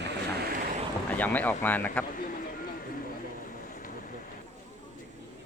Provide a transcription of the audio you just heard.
ยังไม่ออกมานะครับ